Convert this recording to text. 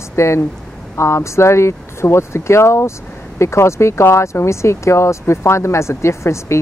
Then slowly towards the girls, because we guys, when we see girls, we find them as a different species.